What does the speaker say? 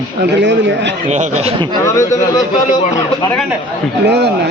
అంత లేదులే. లేదన్నా.